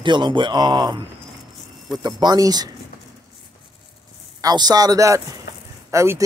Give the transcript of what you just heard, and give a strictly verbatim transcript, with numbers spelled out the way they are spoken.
Dealing with um with the bunnies. Outside of that, everything.